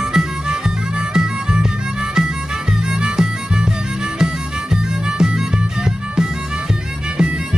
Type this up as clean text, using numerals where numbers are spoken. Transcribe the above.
(no speech)